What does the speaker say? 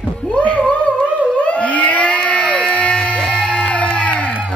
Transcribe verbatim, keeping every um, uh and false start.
Yeah!